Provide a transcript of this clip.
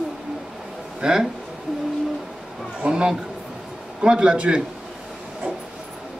Hein? Ton oncle. Comment tu l'as tué?